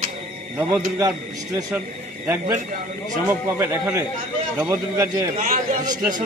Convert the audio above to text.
নবদুর্গার বিশ্লেষণ দেখবেন, চমক পাবেন। এখানে নবদুর্গার যে বিশ্লেষণ।